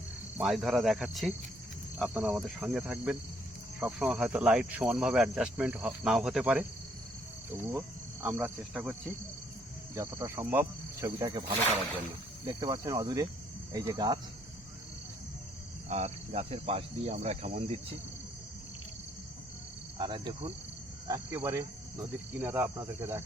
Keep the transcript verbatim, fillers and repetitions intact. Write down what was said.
মাছ ধরা দেখাচ্ছি, আপনারা আমাদের সঙ্গে থাকবেন। সবসময় হয়তো লাইট সমানভাবে অ্যাডজাস্টমেন্ট নাও হতে পারে, তবুও আমরা চেষ্টা করছি যতটা সম্ভব ছবিটাকে ভালো করার জন্য। দেখতে পাচ্ছেন অদূরে এই যে গাছ, আর গাছের পাশ দিয়ে আমরা কেমন দিচ্ছি। আর দেখুন একেবারে নদীর কিনারা আপনাদেরকে দেখা।